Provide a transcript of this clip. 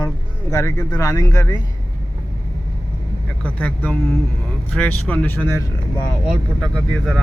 গাড়ি কিন্তু রানিং গাড়ি, এক কথা একদম ফ্রেশ কন্ডিশনের বা অল্প টাকা দিয়ে যারা।